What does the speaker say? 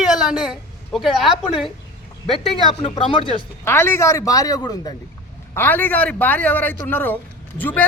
అనే ఒక యాప్ని, బెట్టింగ్ యాప్ను ప్రమోట్ చేస్తూ ఆలీ గారి భార్య కూడా ఉందండి. ఆలీ గారి భార్య ఎవరైతే ఉన్నారో.